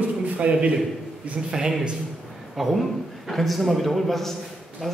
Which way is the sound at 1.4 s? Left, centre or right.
Centre.